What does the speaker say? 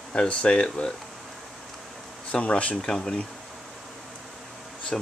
How to say it, but some Russian company. Some